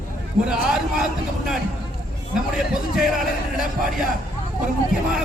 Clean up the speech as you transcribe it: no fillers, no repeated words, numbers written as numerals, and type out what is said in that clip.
ஒரு 6 மாதத்துக்கு முன்னாடி நம்முடைய பொதுச் செயலாளர் எடப்பாடியார் ஒரு முக்கியமான